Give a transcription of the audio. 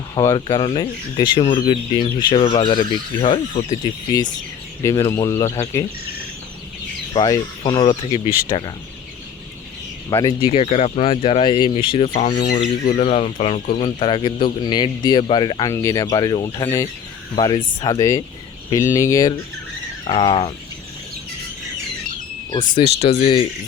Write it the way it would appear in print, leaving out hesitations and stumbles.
হওয়ার কারণে দেশি মুরগির ডিম হিসেবে বাজারে বিক্রি হয়। প্রতিটি পিস ডিমের মূল্য থাকে প্রায় 15 থেকে 20 টাকা। বাণিজ্যিক আকারে আপনারা যারা এই মিশরীয় ফাওমি মুরগিগুলো লালন পালন করবেন, তারা কিন্তু নেট দিয়ে বাড়ির আঙ্গিনা, বাড়ির উঠানে, বাড়ির ছাদে, বিল্ডিংয়ের উচ্ছিষ্ট যে।